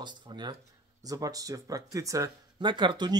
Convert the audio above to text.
Nie? Zobaczcie w praktyce na kartoniku.